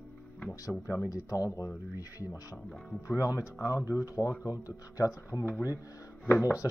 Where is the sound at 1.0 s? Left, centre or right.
Left.